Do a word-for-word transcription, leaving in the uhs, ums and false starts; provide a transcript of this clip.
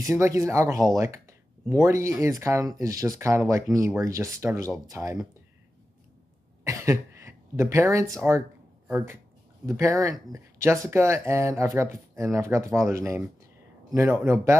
He seems like he's an alcoholic. Morty is kind of, is just kind of like me, where he just stutters all the time. The parents are, are the parent Jessica and I forgot the and I forgot the father's name. No, no, no. Beth.